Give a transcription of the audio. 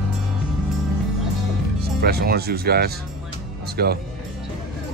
Some fresh orange juice, guys. Let's go.